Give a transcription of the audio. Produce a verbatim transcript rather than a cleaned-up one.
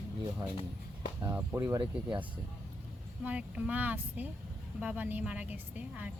বিয়ে হয়নি। আহ, পরিবারে কে কে আছে? আমার একটা মা আছে, বাবা নিয়ে মারা গেছে, আর।